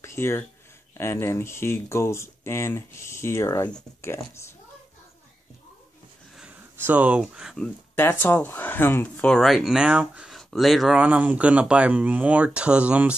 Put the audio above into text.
Here, and then he goes in here, I guess. So that's all for right now. Later on, I'm gonna buy more Tussms.